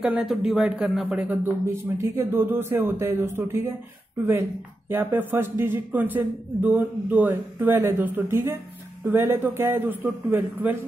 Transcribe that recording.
करना है तो डिवाइड करना पड़ेगा दो बीच में, ठीक है, दो दो से होता है दोस्तों, ठीक है। 12, यहाँ पे फर्स्ट डिजिट कौन से दो दो है, 12 है दोस्तों, ठीक है, 12 है तो क्या है दोस्तों 12, 12।